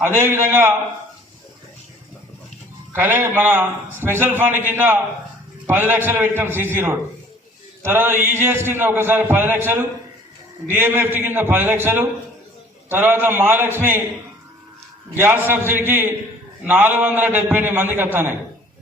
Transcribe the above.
అదేవిధంగా మన special fund కింద 10 లక్షలు పెట్టినాం సీసీ రోడ్. తర్వాత ఈజీఎస్ కింద ఒకసారి 10 లక్షలు, డిఎంఎఫ్టి కింద 10 లక్షలు, తర్వాత మహాలక్ష్మి గ్యాస్ సబ్సిడీకి 478 మందికి వస్తున్నాయి.